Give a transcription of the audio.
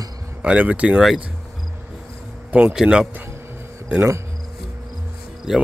And everything right. Pumpkin up, you know. Yeah.